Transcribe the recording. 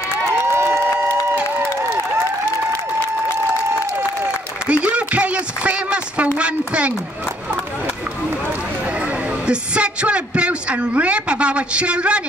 The UK is famous for one thing: the sexual abuse and rape of our children.